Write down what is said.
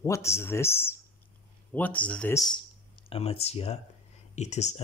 What's this? What's this? ئەمە چییە؟ It is.